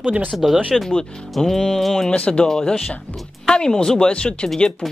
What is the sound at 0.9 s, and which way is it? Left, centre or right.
Speech, centre.